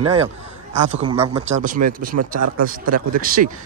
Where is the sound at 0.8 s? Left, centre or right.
Centre.